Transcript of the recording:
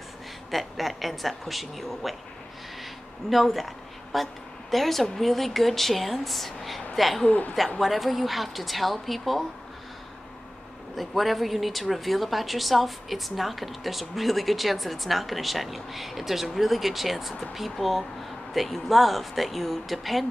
That ends up pushing you away. Know that. But there's a really good chance that whatever you have to tell people, like whatever you need to reveal about yourself, it's not gonna, there's a really good chance that it's not gonna shun you. If there's a really good chance that the people that you love, that you depend